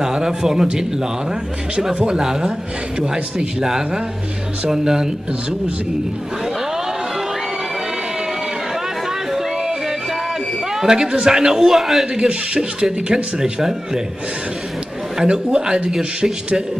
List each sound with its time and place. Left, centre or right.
0.0 s speech: right
1.8 s speech: centre
3.6 s speech: right
9.6 s music: right
10.7 s speech: centre
11.6 s a man's voice: centre
12.2 s speech: right
15.3 s speech: right